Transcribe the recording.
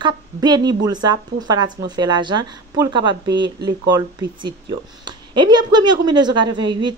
K ap beni boul sa pou fanatik mwen fè lajan pou l kapab peye lekòl pitit yo. Ebyen, premye konbinezon 88.